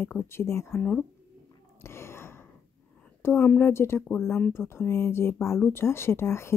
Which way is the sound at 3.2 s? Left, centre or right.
Left.